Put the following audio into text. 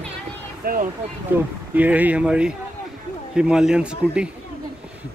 तो ये रही हमारी हिमालयन स्कूटी।